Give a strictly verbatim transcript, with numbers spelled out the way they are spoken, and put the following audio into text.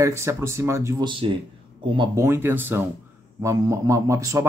Que se aproxima de você com uma boa intenção, uma, uma, uma pessoa.